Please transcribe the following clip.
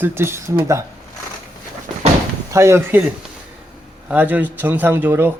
듯 싶습니다. 타이어 휠 아주 정상적으로.